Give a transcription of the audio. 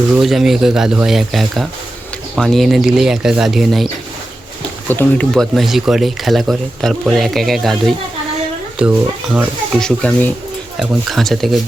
রোজ আমি ওকে গা ধোয়াই একা একা, পানি এনে দিলেই একা গা ধুয়ে নেয়। প্রথমে একটু বদমাইশি করে, খেলা করে, তারপরে একা একা গা ধুই। তো আমার টুসুকে আমি এখন খাঁচা থেকে।